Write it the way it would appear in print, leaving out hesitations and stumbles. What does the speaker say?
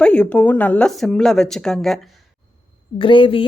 இப்போவும் நல்லா சிம்மில் வச்சுக்கோங்க. கிரேவியை.